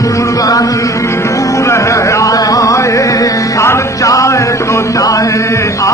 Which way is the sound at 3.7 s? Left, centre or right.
Left.